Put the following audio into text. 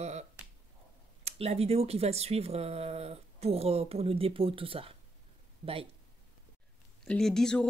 La vidéo qui va suivre pour le dépôt, tout ça. Bye. Les 10 euros.